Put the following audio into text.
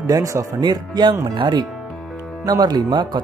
Dan souvenir yang menarik. Nomor 5,